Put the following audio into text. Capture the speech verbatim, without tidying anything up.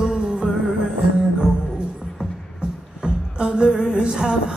Silver and gold. Others have.